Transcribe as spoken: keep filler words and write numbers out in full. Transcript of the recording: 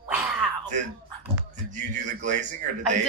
Wow. Did did you do the glazing or did they? I